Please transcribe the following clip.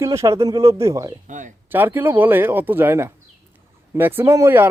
Kilo 3.5 kilo অবধি হয়, 4 kilo বলে অত যায় না ম্যাক্সিমাম ওই।